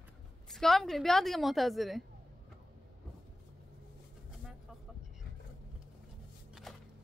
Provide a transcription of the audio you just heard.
چیکار می‌کنی؟ بیا دیگه، منتظری.